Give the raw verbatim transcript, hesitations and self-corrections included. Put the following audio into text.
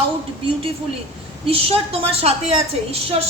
Out beautifully. ঈশ্বর তোমার সাথে আছে, ঈশ্বর।